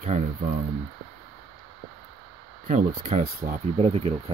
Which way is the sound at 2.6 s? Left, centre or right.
Right.